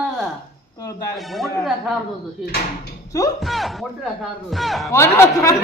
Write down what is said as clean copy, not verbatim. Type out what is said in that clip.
તો તારે મોટરા સારતો હતો શેતરમાં. શું? મોટરા સારતો હતો. મોટરા.